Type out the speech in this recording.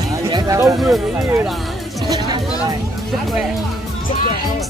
Cầu nguyện cái gì là sức khỏe, sức khỏe.